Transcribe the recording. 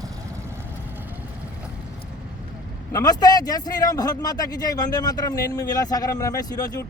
నమస్తే, జై శ్రీరామ్, భరత్ మాతాకి జై, వందే మాతరం. నేను మీ విలాసాగరం రమేష్. ఈరోజు